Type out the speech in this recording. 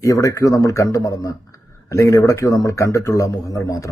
എവിടേക്കോ നമ്മൾ കണ്ടു മറന്ന, അല്ലെങ്കിൽ എവിടേക്കോ നമ്മൾ കണ്ടിട്ടുള്ള മുഖങ്ങൾ മാത്രം.